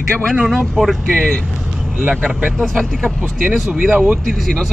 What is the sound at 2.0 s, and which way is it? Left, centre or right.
Speech, centre.